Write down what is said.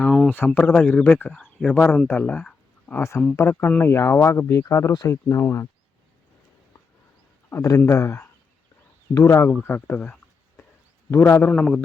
ನಾವು ಸಂಪರ್ಕದಾಗ ಇರ್ಬೇಕು, ಇರಬಾರ್ದು ಅಂತಲ್ಲ. ಆ ಸಂಪರ್ಕನ ಯಾವಾಗ ಬೇಕಾದರೂ ಸಹಿತ ನಾವು ಅದರಿಂದ ದೂರ ಆಗಬೇಕಾಗ್ತದೆ. ದೂರ ಆದರೂ ನಮ್ಗೆ.